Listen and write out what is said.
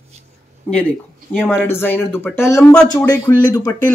ये देखो, ये हमारा डिजाइनर दुपट्टा है, लंबा चौड़े खुले दुपट्टे।